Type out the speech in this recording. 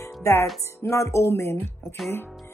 that not all men, okay?